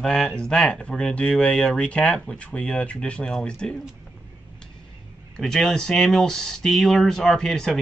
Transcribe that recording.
That is that. If we're going to do a recap, which we traditionally always do. Got a Jaylen Samuels, Steelers, RPA to